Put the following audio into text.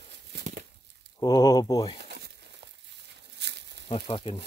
Oh boy. My fucking